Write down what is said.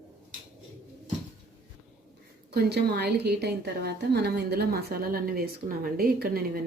కొంచెం oil heat అయిన తర్వాత మనం ఇందులో మసాలాలన్నీ వేసుకున్నామండి. ఇక్కడ నేను ఇవన్నీ.